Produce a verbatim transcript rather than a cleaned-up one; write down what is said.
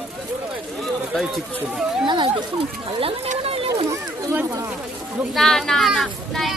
ওটাই ঠিক ছিল। না না, দেখিনি, ভালো লাগে নেবো না, নেবো না। না না না।